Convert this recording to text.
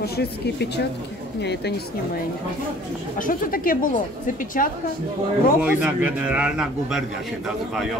Фашистские печатки? Не, это не снимай. А що це таке було? Це печатка? Пропуск? Wojna Generalna Gubernia się nazywają.